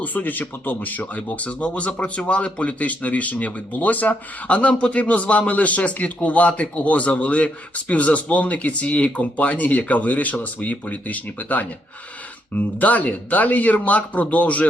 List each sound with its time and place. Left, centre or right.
0.0 s a man's voice: left